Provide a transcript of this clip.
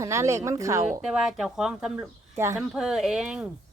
นะเลขมันเข้า แต่ว่าเจ้าของ จ้ะ สำเพอเอง